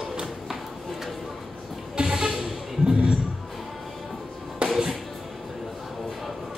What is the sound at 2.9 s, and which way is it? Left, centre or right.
Music, right.